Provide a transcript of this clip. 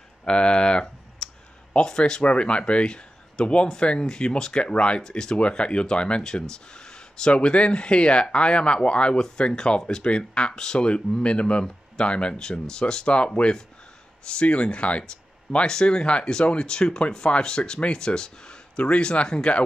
office, wherever it might be, the one thing you must get right is to work out your dimensions. So within here, I am at what I would think of as being absolute minimum dimensions. So let's start with ceiling height. My ceiling height is only 2.56 meters. The reason I can get